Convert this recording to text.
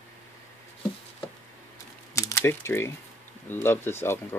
Victory. Love this album cover.